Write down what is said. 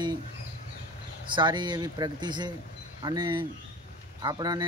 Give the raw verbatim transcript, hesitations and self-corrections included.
સારી એવી પ્રગતિ છે અને આપણાને.